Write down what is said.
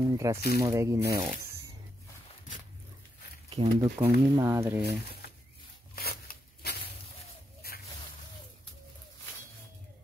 Un racimo de guineos. Que ando con mi madre.